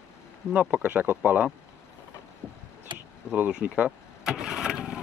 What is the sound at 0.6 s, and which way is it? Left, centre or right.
Speech, right.